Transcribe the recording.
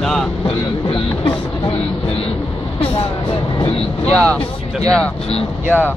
Ya.